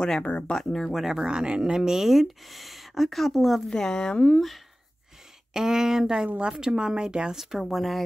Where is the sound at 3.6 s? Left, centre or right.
Centre.